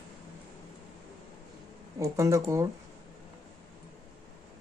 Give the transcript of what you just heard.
Open the code.